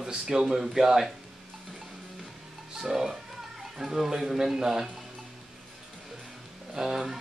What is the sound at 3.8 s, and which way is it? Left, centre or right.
Speech, centre.